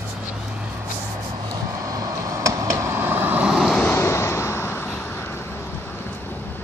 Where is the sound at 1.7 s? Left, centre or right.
Right.